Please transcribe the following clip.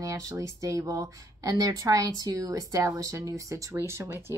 Financially stable, and they're trying to establish a new situation with you.